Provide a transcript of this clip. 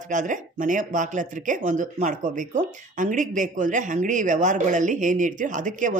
ಆದರೆ ಮನೆ ಬಾಗ್ಲ ಹತ್ರಕ್ಕೆ ಒಂದು ಮಾಡ್ಕೋಬೇಕು. ಅಂಗಡಿಗೆ ಬೇಕು ಅಂದರೆ ಅಂಗಡಿ ವ್ಯವಹಾರಗಳಲ್ಲಿ ಏನು ಇಡ್ತೀರೋ ಅದಕ್ಕೆ.